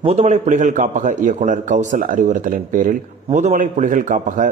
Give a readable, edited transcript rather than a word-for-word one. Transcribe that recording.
முதுமலை புலிகள் காப்பக இயக்குநர் கௌசல் அறிவுறுத்தலின் பேரில் முதுமலை புலிகள் காப்பக